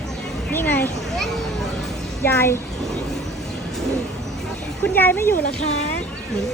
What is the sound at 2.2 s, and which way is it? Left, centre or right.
Speech, centre.